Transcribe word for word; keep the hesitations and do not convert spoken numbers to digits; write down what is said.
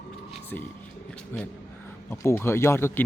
สี่เนี่ยเพื่อน มาปลูกเหอะยอดก็กิน